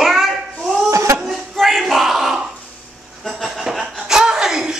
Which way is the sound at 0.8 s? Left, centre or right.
Right.